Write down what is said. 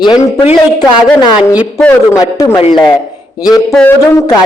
என் பிள்ளைக்காக நான் இப்போது மட்டுமல்ல, எப்போதும்.